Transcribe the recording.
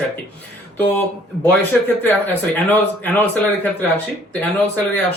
আর কি। তো বয়সের ক্ষেত্রে, সরি, অ্যানুয়াল স্যালারির ক্ষেত্রে আসি। তো অ্যানুয়াল স্যালারি।